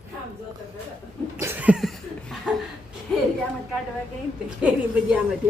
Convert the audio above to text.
આમ જોતો ખરો. કેરી આમાં કાઢવા ગઈ ને તે કેરી બધી આમાંથી.